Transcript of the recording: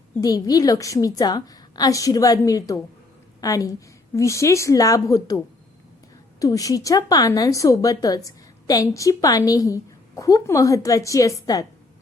देवी लक्ष्मीचा आशीर्वाद मिळतो आणि विशेष लाभ होतो. तुळशीच्या पानांसोबतच त्यांची पानेही खूप महत्त्वाची असतात.